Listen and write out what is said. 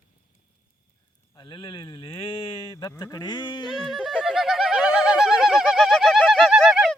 ಅಲ್ಲೆಲ್ಲೆಲ್ಲೆಲ್ಲೇ ಬೆಪ್ತ ಕಡೆ.